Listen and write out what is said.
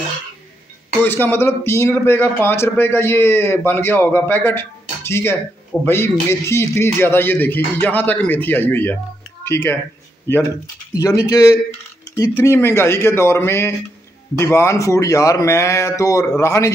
तो इसका मतलब 3 रुपये का 5 रुपये का ये बन गया होगा पैकेट, ठीक है। और भाई मेथी इतनी ज़्यादा, ये देखिए यहाँ तक मेथी आई हुई है, ठीक है यार, यानी कि इतनी महंगाई के दौर में दीवान फूड यार मैं तो रहा नहीं।